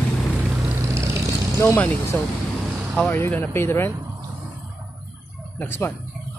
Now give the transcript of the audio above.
No money. So how are you gonna pay the rent next month?